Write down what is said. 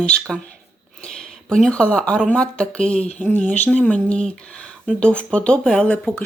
Знижка. Понюхала, аромат такий ніжний, мені до вподоби, але поки